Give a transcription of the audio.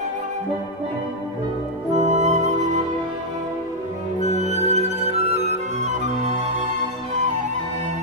(no speech)